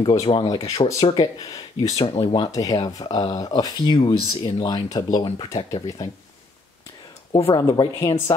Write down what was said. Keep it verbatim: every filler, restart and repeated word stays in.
Goes wrong, like a short circuit, you certainly want to have uh, a fuse in line to blow and protect everything. Over on the right-hand side,